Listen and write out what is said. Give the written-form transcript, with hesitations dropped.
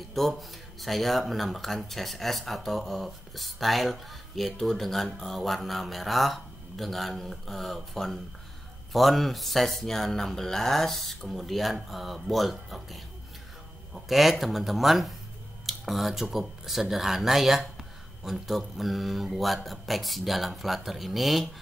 Itu saya menambahkan CSS atau style, yaitu dengan warna merah dengan font size-nya 16, kemudian bold. Oke teman-teman, cukup sederhana ya untuk membuat page di dalam Flutter ini.